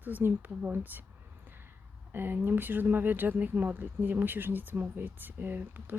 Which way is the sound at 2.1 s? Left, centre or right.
Right.